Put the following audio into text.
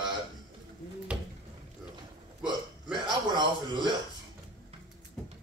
You know. But, man, I went off and left.